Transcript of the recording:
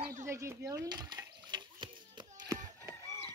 دوزه جیل بیاری.